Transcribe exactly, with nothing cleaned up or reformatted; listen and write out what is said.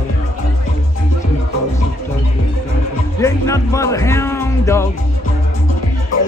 Snoop Dogg, Snoop Dogg, Snoop Dogg. You ain't nothing but a hound dog.